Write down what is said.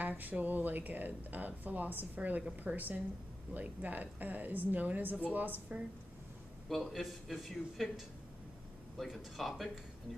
Actual, like a philosopher, like a person like that is known as a philosopher? Well, if you picked like a topic and you